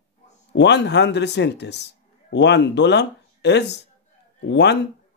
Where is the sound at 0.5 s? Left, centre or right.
Left.